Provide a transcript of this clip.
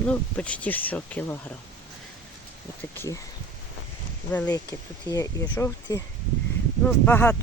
Ну, почти що кілограм. Отакі великі. Тут є і жовті. Ну, багато.